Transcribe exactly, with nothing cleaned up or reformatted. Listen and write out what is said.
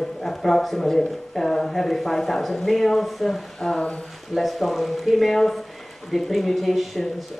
Approximately uh, every five thousand males, um, less common in females. The premutations